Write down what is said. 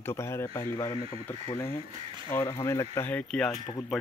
दोपहर है, पहली बार हमने कबूतर खोले हैं और हमें लगता है कि आज बहुत बड़ी।